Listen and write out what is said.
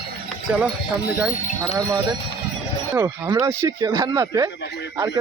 চলো সামনে যাই, হর হর মহাদেব। তো আমরা আসছি কেদারনাথে, আর।